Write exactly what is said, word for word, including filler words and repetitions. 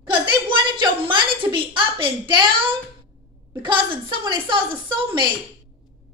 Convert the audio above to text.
Because they wanted your money to be up and down because of someone they saw as a soulmate.